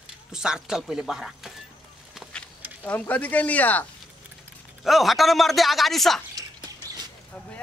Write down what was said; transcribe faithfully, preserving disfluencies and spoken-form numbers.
तू सार चल पहले बाहर। हम कथी के लिया? ओ हटा न मार दे अगाड़ी सा।